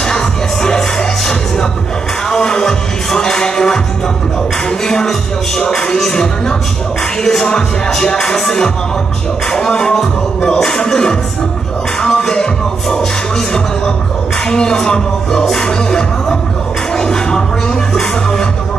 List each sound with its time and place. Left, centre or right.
0.1 s music: centre
4.8 s music: centre
14.5 s speech: centre
15.6 s music: centre